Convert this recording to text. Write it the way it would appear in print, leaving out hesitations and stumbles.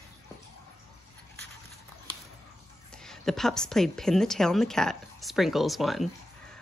The pups played Pin the Tail on the Cat. Sprinkles won.